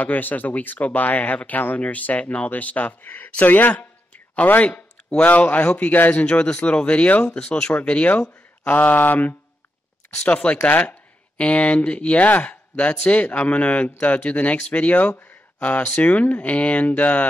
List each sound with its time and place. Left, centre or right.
0.0 s speech: left
8.6 s speech: left
10.2 s speech: left